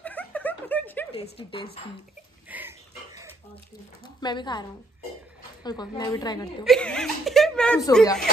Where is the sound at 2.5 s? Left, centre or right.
Centre.